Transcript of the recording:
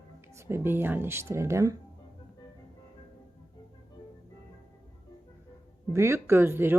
Bebeği yerleştirelim. Büyük gözleri.